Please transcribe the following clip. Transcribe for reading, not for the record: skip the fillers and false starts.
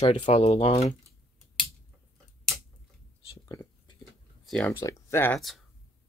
Try to follow along. So I'm going to peel the arms like that.